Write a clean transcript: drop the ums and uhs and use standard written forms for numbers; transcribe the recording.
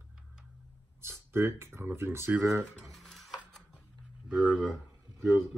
It's thick. I don't know if you can see that. There the